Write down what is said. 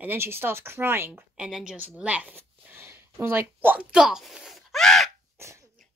And then she starts crying and then just left. I was like, what the f?